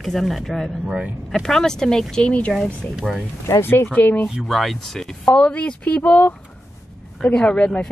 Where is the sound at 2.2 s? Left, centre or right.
Left.